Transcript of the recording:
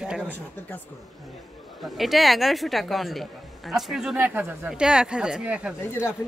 এটা 1100 টাকা অনলি। আজকের জন্য 1000। এটা 1000।